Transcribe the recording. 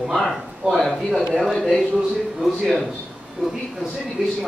Mar, olha, a vida dela é 10, 12 anos. Eu cansei de ver isso em